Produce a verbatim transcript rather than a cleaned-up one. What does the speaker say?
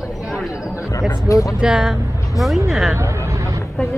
Let's go to the marina.